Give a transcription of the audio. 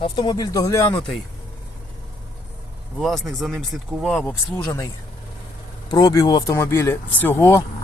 Автомобіль доглянутий. Власник за ним слідкував, обслужений. Пробігу автомобіля всього.